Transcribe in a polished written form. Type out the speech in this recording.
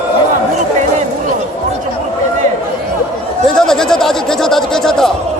무릎 빼내, 무릎. 오른쪽 무릎 빼내. 괜찮다, 괜찮다. 아직 괜찮다, 아직 괜찮다.